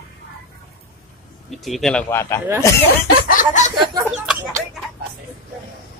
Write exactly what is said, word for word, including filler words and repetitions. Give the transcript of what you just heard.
Ini duitnya lah kuat.